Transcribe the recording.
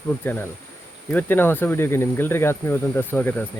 Facebook channel. ಇವತ್ತಿನ ಹೊಸ ವಿಡಿಯೋಗೆ ನಿಮ್ಗೆಲ್ಲರಿಗೆ ಆತ್ಮೀಯವಾದಂಥ ಸ್ವಾಗತ.